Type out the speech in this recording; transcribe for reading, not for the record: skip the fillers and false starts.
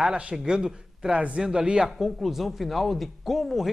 Chegando, trazendo ali a conclusão final de como